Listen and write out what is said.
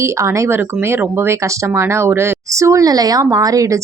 அனைவருக்குமே ரொம்பவே கஷ்டமான ஒரு சூழ்நிலையாக மாறிடுச்சு.